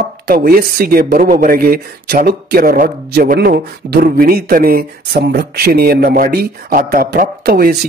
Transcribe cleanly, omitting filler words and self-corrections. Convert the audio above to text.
ಪ್ರಾಪ್ತ ವಯಸ್ಸಿಗೆ ಬರುವವರೆಗೆ ಚಾಲುಕ್ಯರ ರಾಜ್ಯವನ್ನು ದುರ್ವಿನೀತನೇ ಸಂರಕ್ಷಣೆಯನ್ನ ಮಾಡಿ ಆತ ಪ್ರಾಪ್ತ ವಯಸ್ಸಿಗೆ.